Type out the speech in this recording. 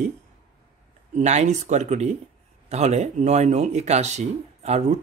9 square করি তাহলে 9 নং 81 আর রুট।